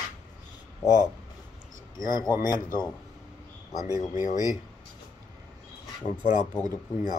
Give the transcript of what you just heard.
Ó, isso aqui é uma encomenda do um amigo meu aí. Vamos falar um pouco do punhal.